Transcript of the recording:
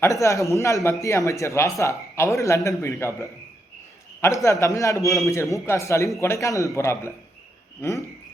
அடுத்ததாக முன்னாள் மத்திய அமைச்சர் ராசா, அவர் லண்டன் போயிருக்காப்புல. அடுத்ததாக தமிழ்நாடு முதலமைச்சர் மு.க. ஸ்டாலின் கொடைக்கானல் போகிறாப்புல.